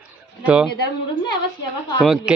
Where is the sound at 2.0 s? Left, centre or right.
Centre.